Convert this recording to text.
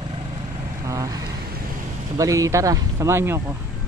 So bali tara, samahan nyo ako.